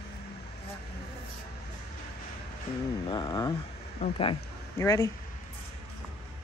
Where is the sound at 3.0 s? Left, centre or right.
Centre.